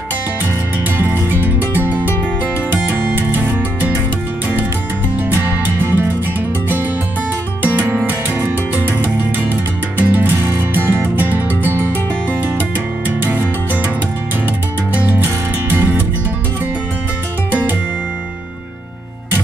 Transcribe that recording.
(no speech)